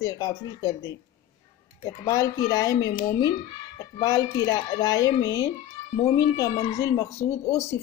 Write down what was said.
से गाफिल कर दे। इकबाल की राय में मोमिन का मंजिल मकसूद वो।